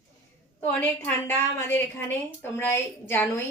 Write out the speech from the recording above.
তো অনেক ঠান্ডা আমাদের এখানে, তোমরাই জানোই।